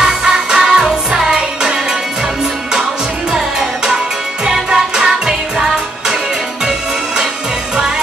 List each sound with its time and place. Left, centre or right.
0.0 s music: centre
3.3 s music: centre